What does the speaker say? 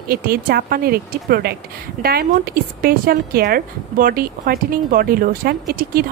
এটি জাপানের একটি product. Diamond special care body whitening body lotion. এটি কী?